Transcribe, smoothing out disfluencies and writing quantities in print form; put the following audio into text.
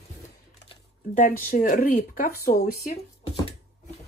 Дальше рыбка в соусе.